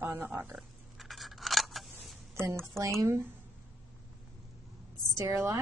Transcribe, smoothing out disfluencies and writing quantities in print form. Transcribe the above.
On the agar. Then flame sterilize.